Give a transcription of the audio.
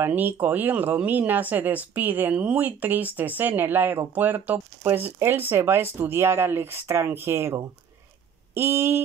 Nico y Romina se despiden muy tristes en el aeropuerto, pues él se va a estudiar al extranjero. Y